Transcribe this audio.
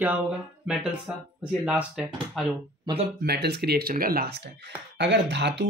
क्या होगा मेटल्स का, बस ये लास्ट है, आ जाओ, मतलब मेटल्स के रिएक्शन का लास्ट है। अगर धातु।